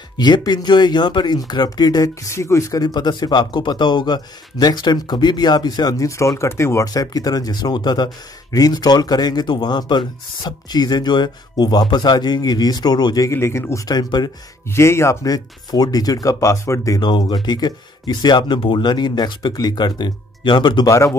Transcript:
ये पिन जो है यहाँ पर इंक्रिप्टेड है, किसी को इसका नहीं पता, सिर्फ आपको पता होगा। नेक्स्ट टाइम कभी भी आप इसे अनइंस्टॉल करते हैं व्हाट्सएप की तरह जिस तरह होता था, री इंस्टॉल करेंगे तो वहाँ पर सब चीज़ें जो है वो वापस आ जाएंगी, रीस्टोर हो जाएगी। लेकिन उस टाइम पर यही आपने 4 डिजिट का पासवर्ड देना होगा, ठीक है। इसे आपने भूलना नहीं है। नेक्स्ट पे क्लिक करते हैं, यहाँ पर दोबारा वो।